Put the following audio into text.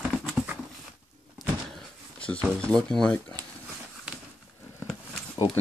This is what it's looking like. Open.